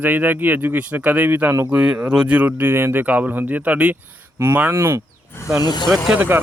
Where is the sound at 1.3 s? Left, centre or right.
Right.